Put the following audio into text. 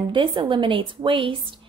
This eliminates waste.